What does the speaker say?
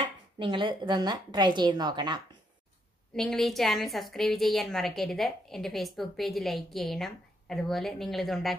നിങ്ങൾ ഇതൊന്ന് ട്രൈ ചെയ്ത് നോക്കണം. നിങ്ങൾ ഈ ചാനൽ സബ്സ്ക്രൈബ് ചെയ്യാൻ മറക്കരുത്. എന്റെ Facebook page like ചെയ്യണം. അതുപോലെ നിങ്ങളിതുണ്ടാക്കി.